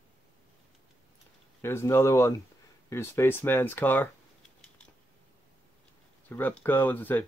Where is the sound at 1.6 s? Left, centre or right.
Centre.